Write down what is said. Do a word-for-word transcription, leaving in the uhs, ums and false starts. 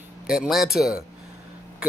Atlanta.